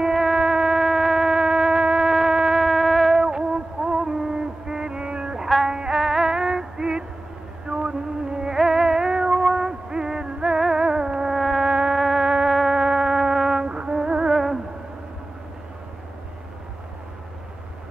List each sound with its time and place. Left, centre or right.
0.0 s a sound: centre
2.6 s music: centre
3.2 s music: centre
5.4 s music: centre
5.9 s female singing: centre
7.6 s a sound: right
8.5 s music: centre
11.3 s insect: centre
11.6 s insect: centre
12.0 s music: centre
13.7 s music: right
14.3 s a sound: centre